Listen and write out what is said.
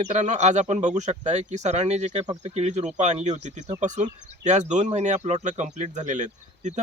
मित्रांनो, आज आपण बघू शकताय की सरांनी जे काही फक्त केळीची रोपं आणली होती, तिथंपासून ते आज 2 महिने या प्लॉटला कंप्लीट झालेले आहेत. तिथं.